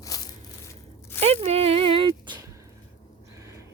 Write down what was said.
Evet.